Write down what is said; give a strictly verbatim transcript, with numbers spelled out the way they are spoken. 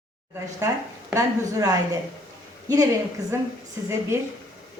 Arkadaşlar, ben Huzur Aile. Yine benim kızım size bir